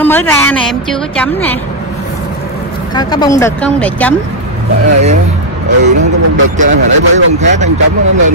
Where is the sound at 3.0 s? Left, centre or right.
Centre.